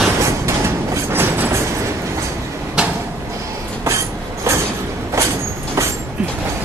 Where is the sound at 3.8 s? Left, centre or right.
Right.